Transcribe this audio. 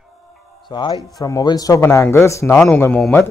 So hi from mobile stop and hangers, நான் உங்கள் முகமது.